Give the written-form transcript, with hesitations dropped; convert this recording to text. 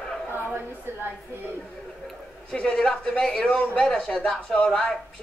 Oh, I used to like him. She said, you'll have to make your own bed. I said, that's all right. She